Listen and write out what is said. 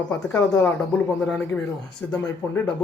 పథకాల ద్వారా డబ్బులు పొందడానికి మీరు సిద్ధమైపోండి. డబ్బులు.